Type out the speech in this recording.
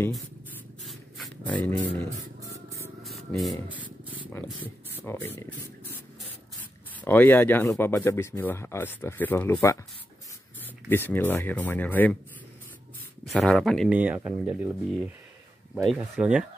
Nah, ini. Nih, mana sih? Oh, ini. Oh iya, jangan lupa baca bismillah. Astagfirullah, lupa. Bismillahirrahmanirrahim. Besar harapan ini akan menjadi lebih baik hasilnya.